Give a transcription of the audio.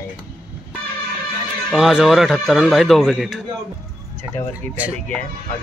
5 over 78 run भाई, 2 wicket. छठे over की पहली गेंद।